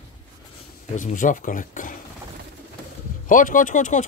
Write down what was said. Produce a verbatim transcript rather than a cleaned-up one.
To jest mrzawka lekka. Chodź, chodź, chodź, chodź.